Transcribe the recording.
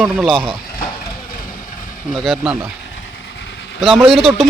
കൊണ്ടുള്ള ആഹാ എന്താ കയറ്റണ. അപ്പോൾ നമ്മളിതിന് തൊട്ട്.